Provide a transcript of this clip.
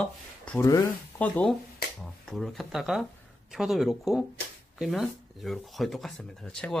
불을 꺼도 불을 켰다가 켜도 이렇고 끄면 이렇게 거의 똑같습니다. 최고.